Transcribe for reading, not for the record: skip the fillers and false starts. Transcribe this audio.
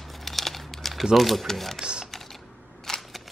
Because those look pretty nice.